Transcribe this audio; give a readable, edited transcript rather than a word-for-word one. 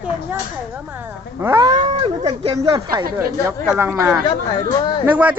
เกมยอดไผ่ก็มาเหรอ ว้าวรู้จักเกมยอดไผ่ด้วยเดี๋ยวกำลังมา ยอดไผ่ด้วย นึกว่า